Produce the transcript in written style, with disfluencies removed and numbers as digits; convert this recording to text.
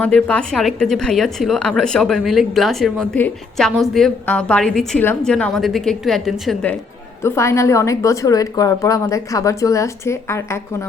আমাদের পাশে আরেকটা যে ভাইয়া ছিল, আমরা সবাই মিলে গ্লাসের মধ্যে চামচ দিয়ে বাড়ি দিচ্ছিলাম যেন আমাদের দিকে একটু অ্যাটেনশন দেয়। তো ফাইনালি অনেক বছর ওয়েট করার পর আমাদের খাবার চলে আসছে। আর এখন।